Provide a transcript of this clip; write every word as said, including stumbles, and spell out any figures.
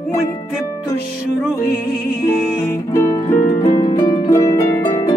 وانت بتشرقي.